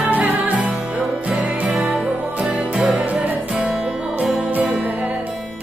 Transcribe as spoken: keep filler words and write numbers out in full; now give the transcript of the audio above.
Aunque ya no recuerdes cómo volver.